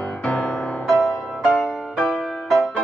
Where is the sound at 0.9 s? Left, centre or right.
Centre.